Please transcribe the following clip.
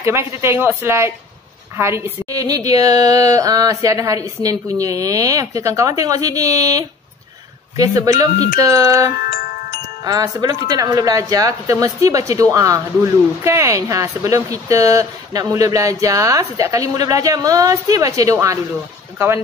Okey, mari kita tengok slide hari Isnin. Ini dia siaran hari Isnin punya eh. Okey, kawan-kawan tengok sini. Okey, sebelum kita nak mula belajar, kita mesti baca doa dulu, kan? Ha, sebelum kita nak mula belajar, setiap kali mula belajar mesti baca doa dulu. Kawan.